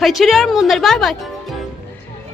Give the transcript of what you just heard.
Kaçırıyorum bunları, bay bay.